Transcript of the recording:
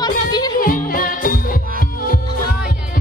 Warna biru.